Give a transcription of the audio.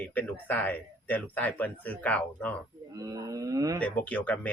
เป็นลูกชายแต่ลูกชายเปิ้นซื้อเก่าเนาะ อืม แต่บ่เกี่ยวกับแม่